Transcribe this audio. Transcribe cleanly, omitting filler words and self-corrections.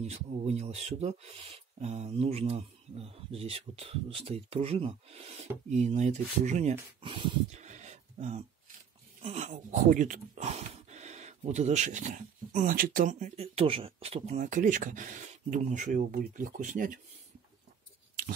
Вынялась сюда. Нужно, здесь вот стоит пружина, и на этой пружине ходит вот эта шестерня. Значит, там тоже стопорное колечко. Думаю, что его будет легко снять.